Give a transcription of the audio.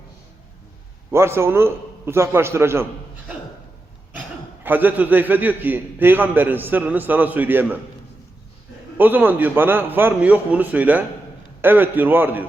Varsa onu uzaklaştıracağım. Hazreti Huzeyfe diyor ki peygamberin sırrını sana söyleyemem. O zaman diyor bana var mı yok mu bunu söyle. Evet diyor, var diyor.